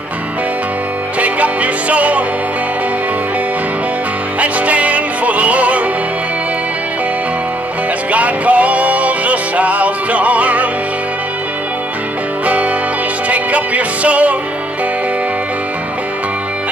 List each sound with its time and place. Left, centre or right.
1.2 s music: right
4.4 s music: right
8.1 s music: right
13.3 s music: right